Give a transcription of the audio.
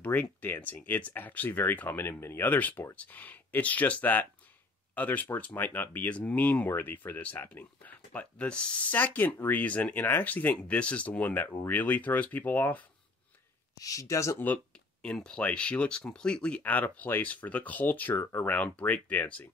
Breakdancing. It's actually very common in many other sports. It's just that other sports might not be as meme-worthy for this happening. But the second reason, and I actually think this is the one that really throws people off, she doesn't look in place. She looks completely out of place for the culture around breakdancing.